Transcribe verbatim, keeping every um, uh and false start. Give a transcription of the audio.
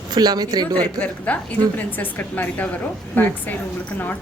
ஃபுல்லாமே thread work. Thread work தான் இது. பிரின்சஸ் கட் மாதிரி தான் வரும். பேக் சைடு உங்களுக்கு நாட்.